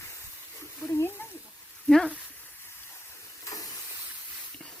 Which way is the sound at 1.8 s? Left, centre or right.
Centre.